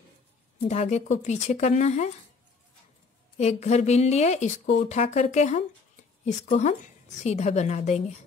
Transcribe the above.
धागे को पीछे करना है। एक घर बिन लिए, इसको उठा करके हम इसको सीधा बना देंगे।